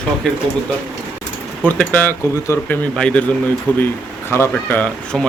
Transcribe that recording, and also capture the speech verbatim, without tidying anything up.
শখের কবুতর। প্রত্যেকটা কবুতর প্রেমী ভাইদের জন্যই খুবই খারাপ একটা সময়।